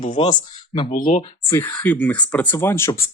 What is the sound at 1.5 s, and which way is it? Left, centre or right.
Speech, centre.